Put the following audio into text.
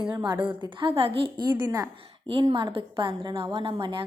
ಮಾಡೋದಿರ್ತೈತಿ. ಹಾಗಾಗಿ ಈ ದಿನ ಏನು ಮಾಡಬೇಕಪ್ಪ ಅಂದ್ರೆ ನಾವು ನಮ್ಮ ಮನ್ಯಾಗ.